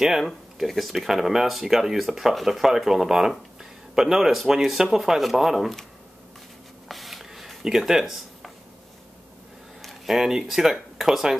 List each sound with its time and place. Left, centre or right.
0.0 s speech: centre
6.9 s a sound: centre
9.8 s speech: centre